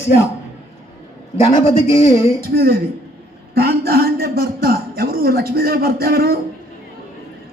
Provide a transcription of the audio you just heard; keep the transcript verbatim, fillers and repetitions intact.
గణపతికి లక్ష్మీదేవి. కాంత అంటే భర్త. ఎవరు? లక్ష్మీదేవి భర్త ఎవరు?